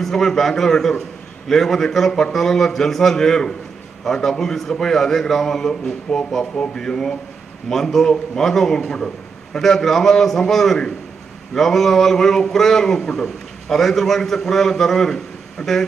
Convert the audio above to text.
తీసుకుపోయి బ్యాంకులో పెట్టరు, లేకపోతే ఎక్కడ పట్టణాలలో జల్సాలు చేయరు. ఆ డబ్బులు తీసుకుపోయి అదే గ్రామంలో ఉప్పో పప్పో బియ్యమో మందో మాకో కొనుక్కుంటారు. అంటే ఆ గ్రామాలలో సంపద పెరిగింది. గ్రామంలో వాళ్ళు పోయి కూరగాయలు కొనుక్కుంటారు, ఆ రైతులు పండించే కూరగాయల ధర పెరిగింది. అంటే.